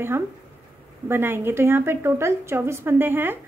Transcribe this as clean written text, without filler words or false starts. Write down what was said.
हम बनाएंगे। तो यहाँ पे टोटल 24 फंदे हैं।